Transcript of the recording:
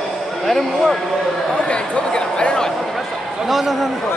Let him work. Okay, totally get it. I don't know. I thought the rest of No.